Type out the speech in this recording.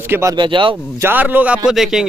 उसके बाद बैठ जाओ, चार लोग आपको देखेंगे।